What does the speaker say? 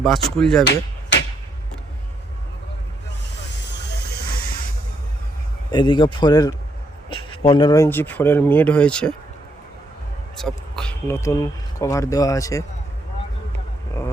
বাজকুল যাবে। এদিকে ফোরের 15 ইঞ্চি ফোরের মিড হয়েছে, সব নতুন কভার দেওয়া আছে।